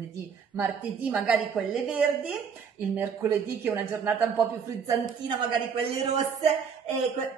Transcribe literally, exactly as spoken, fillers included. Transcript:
Martedì magari quelle verdi, il mercoledì che è una giornata un po' più frizzantina magari quelle rosse, e que-